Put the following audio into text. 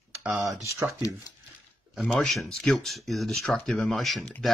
destructive emotions. Guilt is a destructive emotion.